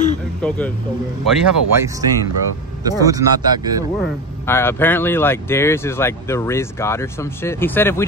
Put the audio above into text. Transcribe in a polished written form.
It's so good, so good. Why do you have a white stain, bro? The food's not that good. Where? All right, apparently, like, Darius is like the Riz god or some shit. He said if we